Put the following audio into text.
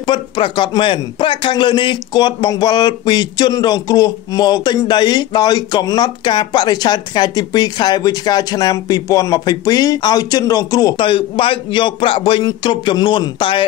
ពិតប្រាកដមែន។ ប្រាក់ខាងលើនេះគាត់បង្វិលពីជនរងគ្រោះមកទិញដី ដោយកំណត់ការបរិច្ឆេទថ្ងៃទី2ខែវិច្ឆិកាឆ្នាំ2022 ឲ្យជនរងគ្រោះទៅបើកយកប្រាក់វិញគ្រប់ចំនួនតែ។